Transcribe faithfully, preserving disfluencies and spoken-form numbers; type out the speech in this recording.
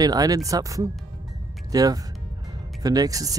Den einen Zapfen, der für nächstes